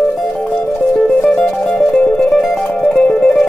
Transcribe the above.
(no speech)